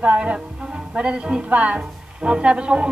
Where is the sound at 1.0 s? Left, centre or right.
Right.